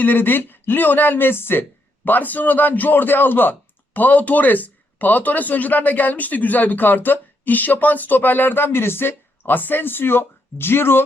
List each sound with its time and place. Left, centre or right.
0.0 s speech: left